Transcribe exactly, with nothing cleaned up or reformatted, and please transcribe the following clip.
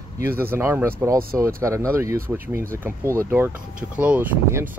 Used as an armrest, but also it's got another use, which means it can pull the door to close from the inside.